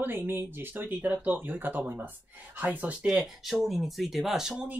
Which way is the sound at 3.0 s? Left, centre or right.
Centre.